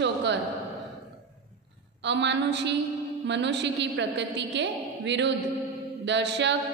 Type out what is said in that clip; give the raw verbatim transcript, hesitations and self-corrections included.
होकर। अमानुषी, मनुष्य की प्रकृति के विरुद्ध। दर्शक।